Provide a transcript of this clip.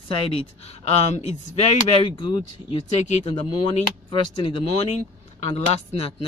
Inside it. It's very, very good. You take it in the morning, first thing in the morning and the last thing at night.